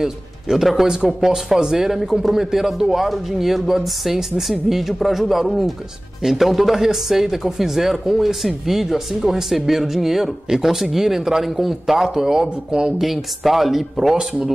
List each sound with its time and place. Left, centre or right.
0.0 s speech: centre
13.0 s speech: centre